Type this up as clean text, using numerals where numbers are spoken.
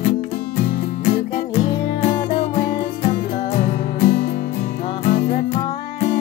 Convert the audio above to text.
You can hear the wind blow 100 miles.